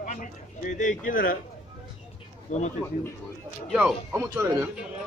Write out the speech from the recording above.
Şeyde 2 lira. Domatesin. Yo, how much are them, yeah?